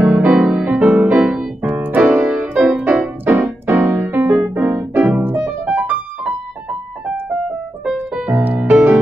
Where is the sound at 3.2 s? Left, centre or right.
Right.